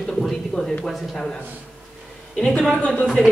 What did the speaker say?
Político del cual se está hablando. En este marco, entonces,